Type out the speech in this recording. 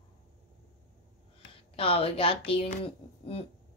Oh, we got the.